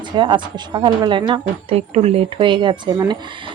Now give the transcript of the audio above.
আজকে সকালবেলায় না উঠতে একটু লেট হয়ে গেছে, মানে।